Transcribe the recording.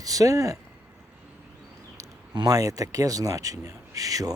Це має таке значення, що